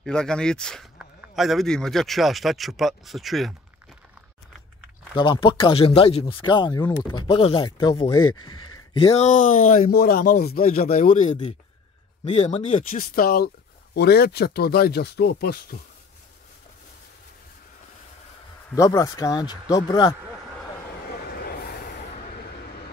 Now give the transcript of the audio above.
I laganica. Ajde da vidimo gdje ću ja, šta ću, pa se čujemo. Da vam pokažem Dajđinu Scaniju unutra. Pogledajte ovo, e. Joj, mora malo Dajđa da je uredi. Nije čista, ali uredit će to Dajđa 100%. Dobra skandža, dobra.